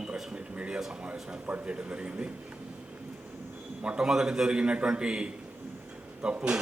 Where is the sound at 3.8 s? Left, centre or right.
Centre.